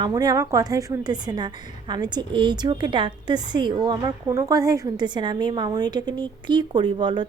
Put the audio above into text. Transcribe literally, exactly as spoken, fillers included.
মামুনি আমার কথাই শুনতেছে না। আমি যে এই যে ওকে ডাকতেছি, ও আমার কোনো কথাই শুনতেছে না। আমি এই মামুনিটাকে নিয়ে কী করি বলো?